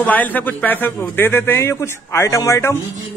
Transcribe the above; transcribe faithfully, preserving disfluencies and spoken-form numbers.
Mobile से कुछ पैसे दे देते हैं ये कुछ आइटम वाइटम।